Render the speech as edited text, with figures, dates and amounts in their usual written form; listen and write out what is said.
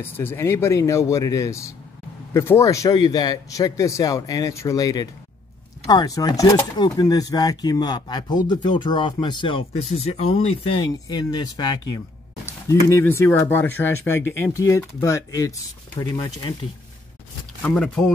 Does anybody know what it is? Before I show you that, check this out, and it's related. All right, so I just opened this vacuum up. I pulled the filter off myself. This is the only thing in this vacuum. You can even see where I bought a trash bag to empty it, but it's pretty much empty. I'm gonna pull